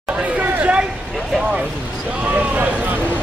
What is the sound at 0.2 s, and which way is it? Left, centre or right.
Chatter, right.